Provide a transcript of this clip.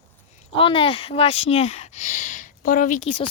One właśnie, borowiki są.